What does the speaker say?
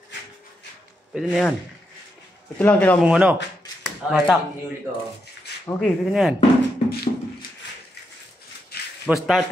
Pwede na yan. Ito lang kinuha mong ano. Batak. Hinuli ko. Okay, pwede na yan. Boss Tat.